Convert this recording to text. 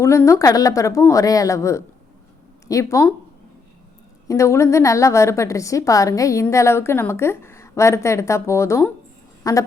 உளுந்தும் கடலைப்பருப்பும் ஒரே அளவு. இப்போ இந்த உளுந்து நல்லா வறுபட்டுருச்சு பாருங்கள். இந்த அளவுக்கு நமக்கு வறுத்து எடுத்தால் போதும். அந்த